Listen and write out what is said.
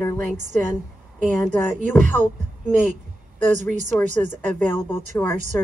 Langston, and you help make those resources available to our